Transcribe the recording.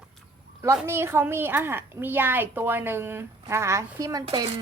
ล็อตนี้เขามีอาหารมียาอีกตัวหนึ่งนะคะ ที่มันเป็น